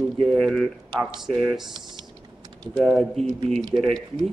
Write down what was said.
Google access the DB directly.